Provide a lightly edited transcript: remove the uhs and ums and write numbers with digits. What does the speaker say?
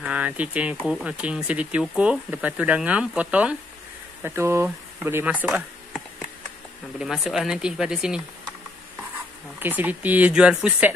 Nanti King Siliti ukur, lepas tu dah ngam, potong. Lepas tu boleh masuk lah. Boleh masuk lah nanti pada sini. King Siliti jual full set.